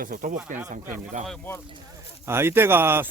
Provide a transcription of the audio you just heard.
도복된 상태입니다. 이때가.